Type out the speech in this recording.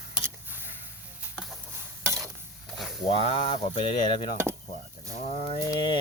ขวาขอไปเรื่อยๆแล้วพี่น้องขวาจักหน้อย